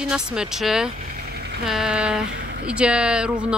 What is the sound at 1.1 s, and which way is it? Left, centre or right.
Vehicle, right.